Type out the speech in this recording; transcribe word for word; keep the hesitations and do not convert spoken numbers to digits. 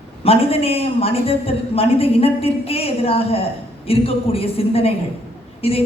மனிதனே மனிதத்திற்கு மனித இனத்திற்கே எதிராக இருக்கக்கூடிய சிந்தனைகள். இதை.